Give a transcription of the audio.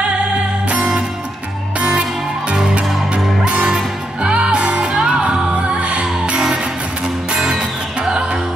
Oh no.